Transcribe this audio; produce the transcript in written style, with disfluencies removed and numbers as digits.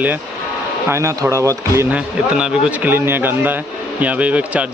आईना थोड़ा बहुत क्लीन है, इतना भी कुछ क्लीन नहीं है, गंदा है। यहाँ पे भी एक चार्जर।